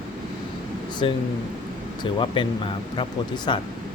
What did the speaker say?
ซึ่งถือว่าเป็นพระโพธิสัตว์